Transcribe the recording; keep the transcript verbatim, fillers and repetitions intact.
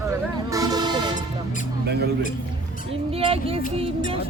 বেঙ্গালুরু। ইন্ডিয়ায় গেছি, ইন্ডিয়া।